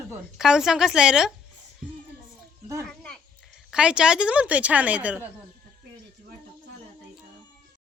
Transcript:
खाऊन सांग कसला आहे र. खायच्या आधीच म्हणतोय छान आहे तर. पेढ्याची वाटप चालू आहे आता इथं.